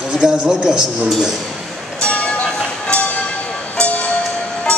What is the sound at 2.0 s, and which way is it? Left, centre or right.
Vehicle, left.